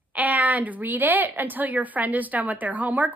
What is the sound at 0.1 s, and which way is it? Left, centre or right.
A woman's voice, right.